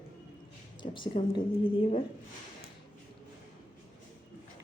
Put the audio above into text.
ক্যাপসিকামটা দিয়ে দিই এবার।